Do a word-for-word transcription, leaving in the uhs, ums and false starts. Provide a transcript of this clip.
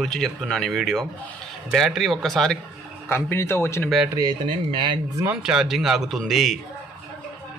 గురించి చెప్తున్నాను ఈ వీడియో. బ్యాటరీ ఒక్కసారి కంపెనీతో వచ్చిన బ్యాటరీ అయితేనే మ్యాక్సిమం ఛార్జింగ్ ఆగుతుంది.